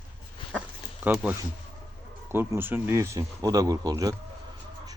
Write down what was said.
Kalk bakayım. Korkmusun değilsin. O da gurk olacak.